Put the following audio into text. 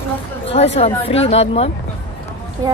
Қалай, саған фри ұнады ма? Иә.